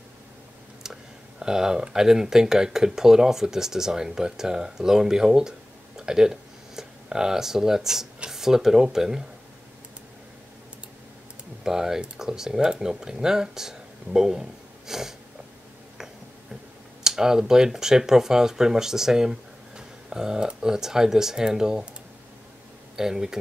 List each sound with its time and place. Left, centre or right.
0.8 s a sound: centre
1.4 s speech: centre
11.6 s speech: centre
17.0 s speech: centre
22.9 s speech: centre